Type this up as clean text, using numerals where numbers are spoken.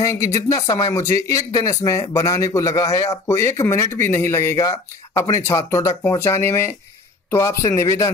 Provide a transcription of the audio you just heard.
हैं कि जितना समय मुझे एक दिन इसमें बनाने को लगा है, आपको एक मिनट भी नहीं लगेगा अपने छात्रों तक पहुंचाने में। तो आपसे निवेदन।